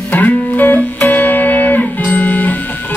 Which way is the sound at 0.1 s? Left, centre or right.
Left.